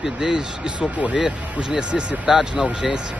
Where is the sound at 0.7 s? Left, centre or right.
Right.